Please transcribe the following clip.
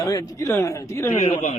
Ticket.